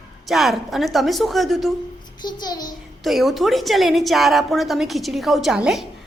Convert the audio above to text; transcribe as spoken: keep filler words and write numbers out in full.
ચાર. અને તમે શું ખાધું હતું? ખીચડી. તો એવું થોડી ચાલે, એને ચાર આપો ને તમે ખીચડી ખાવ, ચાલે?